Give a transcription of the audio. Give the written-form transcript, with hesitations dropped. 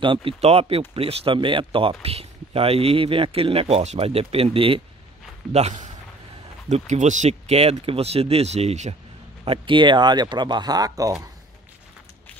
Camp top, o preço também é top. E aí vem aquele negócio, vai depender do que você quer, do que você deseja. Aqui é a área para barraca, ó.